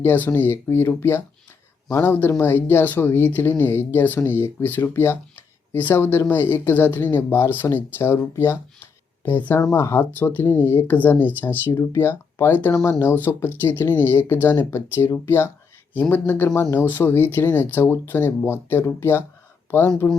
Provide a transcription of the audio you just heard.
1121 રૂપિયા, માણાવદરમાં 1120થી લઈને 1121 રૂપિયા, વિસાવદરમાં 1000થી લઈને 1204 રૂપિયા, ભેસાણમાં 700થી લઈને 1086 રૂપિયા, પાલીતાણામાં 925થી લઈને 1025 રૂપિયા, હિંમતનગરમાં 920થી લઈને 1472 રૂપિયા, પાલનપુરમાં.